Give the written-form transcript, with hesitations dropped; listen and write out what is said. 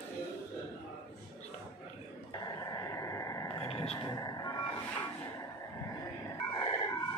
Stop कर ले इसको।